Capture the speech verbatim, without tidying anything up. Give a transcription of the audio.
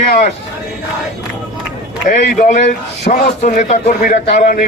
ইতিহাস। এই দলের সমস্ত নেতাকর্মীরা কারা।